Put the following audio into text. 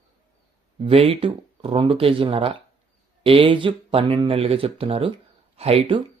Wait 2 కేజీలన్నర, age 12 నెలలుగా చెప్తున్నారు. Height